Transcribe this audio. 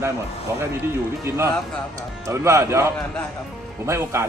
ได้หมดขอแค่มีที่อยู่ที่กินเนาะ ครับครับครับ แต่เป็นว่าเดี๋ยว งานได้ครับ ผมให้โอกาส